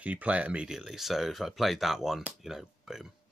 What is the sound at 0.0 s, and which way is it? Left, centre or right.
Speech, right.